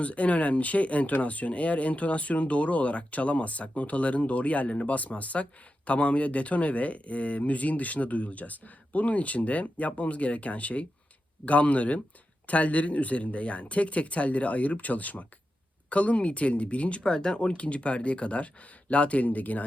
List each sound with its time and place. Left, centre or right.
0.0 s speech: left
17.0 s speech: centre; by 19.6 s left